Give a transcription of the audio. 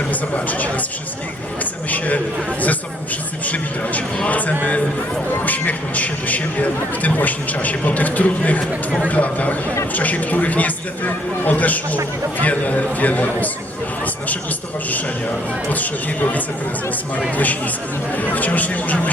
Zobaczyć nas wszystkich, chcemy się ze sobą wszyscy przywitać, chcemy uśmiechnąć się do siebie w tym właśnie czasie, po tych trudnych 2 latach, w czasie których niestety odeszło wiele, wiele osób. Z naszego stowarzyszenia odszedł jego wiceprezes Marek Lesiński. Wciąż nie możemy